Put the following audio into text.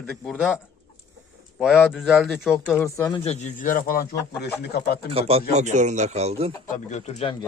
Burada. Bayağı düzeldi. Çok da hırslanınca civcivlere falan çok vuruyor. Şimdi kapattım. Kapatmak zorunda kaldın. Tabii götüreceğim geri.